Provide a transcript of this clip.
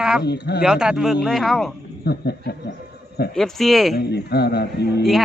ครับ เดี๋ยวตัดเบิ่งเลยเฮา FC อีก 5 นาที อีก